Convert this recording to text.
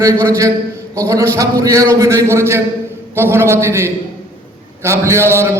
করেছেন, কখনো সাপুরিয়ার অভিনয় করেছেন, কখনো বা তিনি কাবলিওয়ালার।